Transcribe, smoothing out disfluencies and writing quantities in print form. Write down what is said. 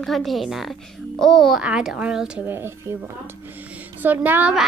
Container, or add oil to it if you want. So now I've